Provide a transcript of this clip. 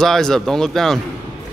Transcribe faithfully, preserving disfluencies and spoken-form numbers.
Eyes up, don't look down.